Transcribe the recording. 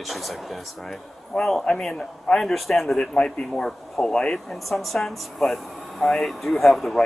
Issues like this, right? Well, I mean, I understand that it might be more polite in some sense, but I do have the right.